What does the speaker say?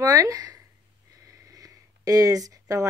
One is the